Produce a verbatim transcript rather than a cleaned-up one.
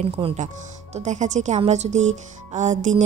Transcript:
কোনটা। তো দেখা যায় কি আমরা যদি দিনের।